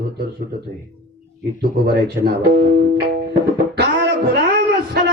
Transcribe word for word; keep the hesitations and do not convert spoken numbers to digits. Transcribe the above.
धोतर सुटत आहे ही तुकोबारायच्या नावात. काळ गुलाम.